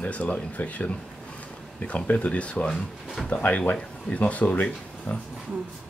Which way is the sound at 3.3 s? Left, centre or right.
Left.